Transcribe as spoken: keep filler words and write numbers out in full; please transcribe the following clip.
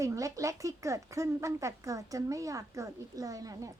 สิ่งเล็กๆที่เกิดขึ้นตั้งแต่เกิดจนไม่อยากเกิดอีกเลยนะเนี่ย